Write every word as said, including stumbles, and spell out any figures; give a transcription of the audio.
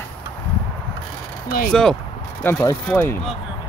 Flame. So, I'm sorry, Flame.